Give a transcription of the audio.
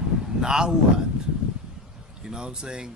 Now what? You know what I'm saying?